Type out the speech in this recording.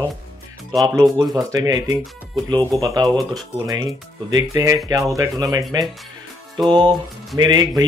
हूँ। तो आप लोगों को भी first time I think कुछ लोगों को पता होगा, कुछ को नहीं। तो देखते हैं क्या होता है टूर्नामेंट में। तो मेरे एक भैया।